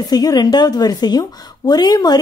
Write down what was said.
வரிசையும் ரெண்டாவது வரிசையும் ஒரே மாதிரி.